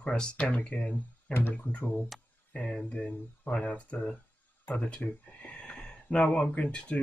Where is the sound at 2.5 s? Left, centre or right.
Centre.